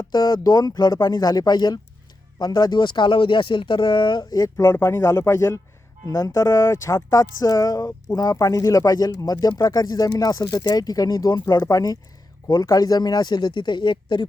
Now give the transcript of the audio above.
तर दोन फ्लड पाणी झाले पाहिजे. 15 दिवस कालावधी असेल तर एक फ्लड पाणी झालं पाहिजे. नंतर छाटताच पुन्हा पाणी दिलं पाहिजे. मध्यम प्रकारची जमीन असेल तर त्याही ठिकाणी दोन फ्लड पाणी, खोल काळी जमीन असेल तर तिथे एक तरी.